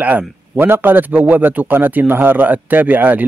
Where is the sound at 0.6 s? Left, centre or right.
Right.